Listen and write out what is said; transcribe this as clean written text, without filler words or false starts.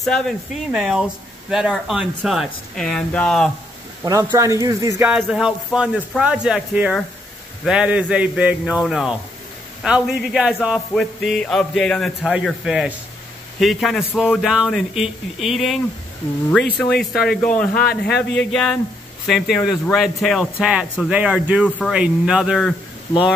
Seven females that are untouched. And when I'm trying to use these guys to help fund this project here, that is a big no-no. I'll leave you guys off with the update on the tigerfish. He kind of slowed down in eating. Recently started going hot and heavy again. Same thing with his red tail tat. So they are due for another large.